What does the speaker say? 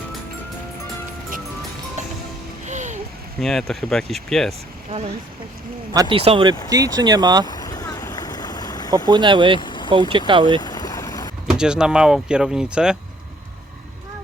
Nie, to chyba jakiś pies. Ale on jest Mati, są rybki czy nie ma? Popłynęły, pouciekały. Idziesz na małą kierownicę?